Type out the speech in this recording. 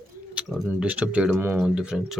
వాటిని డిస్టర్బ్ చేయడము వద్దు ఫ్రెండ్స్.